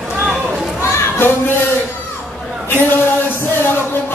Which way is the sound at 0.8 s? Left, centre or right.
Left.